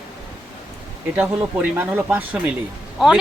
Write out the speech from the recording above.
এটা হলো পরিমাণ হলো 500 মিলি।